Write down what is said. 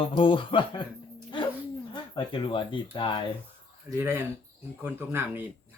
ผู้ เอาจรวดดีดตาย หรือได้อันคนตกน้ำนี่